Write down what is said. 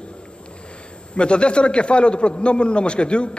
Με το δεύτερο κεφάλαιο του προτεινόμενου νομοσχεδίου.